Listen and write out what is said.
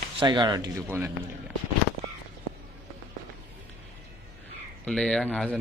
Size ကတော့ဒီလိုပုံစံမျိုးလေးဗျ။အလယ်က